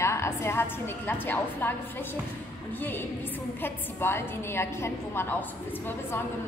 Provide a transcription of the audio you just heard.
Ja, also er hat hier eine glatte Auflagefläche und hier eben wie so ein Pezziball, den ihr ja kennt, wo man auch so fürs Wirbelsäulen.